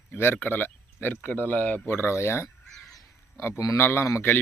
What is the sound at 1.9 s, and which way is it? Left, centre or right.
Speech, left.